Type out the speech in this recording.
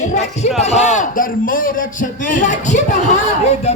రక్షితః. ధర్మో రక్షతి. రక్షితః. ఏ.